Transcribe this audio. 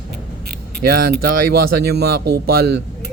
Yan, tsaka iwasan yung mga kupal.